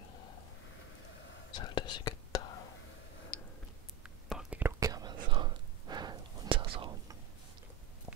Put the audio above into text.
잘 되시겠다. 막 이렇게 하면서 혼자서.